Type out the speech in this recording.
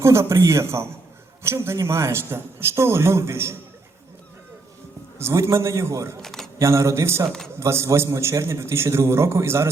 Откуда приехал? Чем занимаешься? Что любишь? Звуть мене Єгор. Я народився 28 червня 2002 року і зараз.